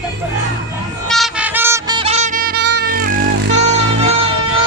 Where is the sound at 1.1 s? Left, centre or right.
Centre; by 3.6 s right.